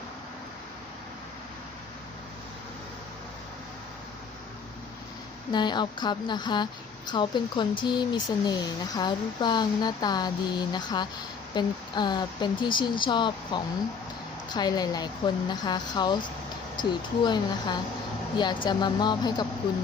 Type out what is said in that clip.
Nine of Cups นะคะ เขาเป็นคนที่มีเสน่ห์นะคะ รูปร่างหน้าตาดีนะคะ เป็นที่ชื่นชอบของ ใครหลาย ๆ คนนะคะ เขา ถือถ้วยนะคะ อยากจะมามอบให้กับคุณ